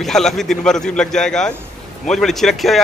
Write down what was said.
फिलहाल अभी दिन भर उसी में लग जाएगा आज। मौज बड़ी अच्छी रखे हो यार।